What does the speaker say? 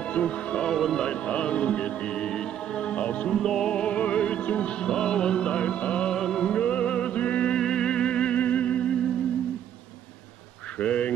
Zu schauen dein Angesicht, aufs Neu zu schauen dein Angesicht. Schenk.